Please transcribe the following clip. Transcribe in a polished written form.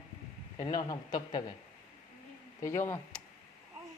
គេនៅក្នុងបន្ទប់ទឹកឯងទៅយកមក។